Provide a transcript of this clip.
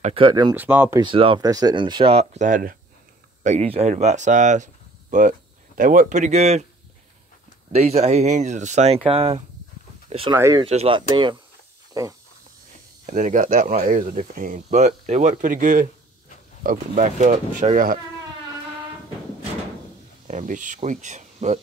I cut them small pieces off. They're sitting in the shop because I had to make these right here about size. But they work pretty good. These out here hinges are the same kind. This one right here is just like them. Damn. And then I got that one right here is a different hinge. But they work pretty good. Open it back up and show y'all how. Damn bitch squeaks. But